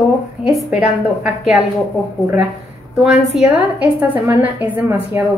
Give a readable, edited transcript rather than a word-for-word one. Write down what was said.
Esperando a que algo ocurra. Tu ansiedad esta semana es demasiado.